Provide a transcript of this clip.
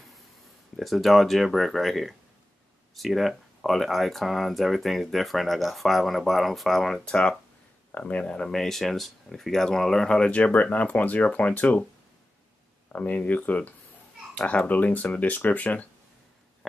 This is all jailbreak right here. See that? All the icons, everything is different. I got 5 on the bottom, 5 on the top. I mean, animations. And if you guys want to learn how to jailbreak 9.0.2, I mean, you could. I have the links in the description.